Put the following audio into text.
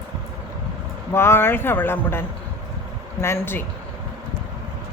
வாழ்க வளமுடன். நன்றி.